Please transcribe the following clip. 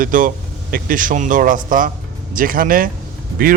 একটি সুন্দর রাস্তা, যেখানে।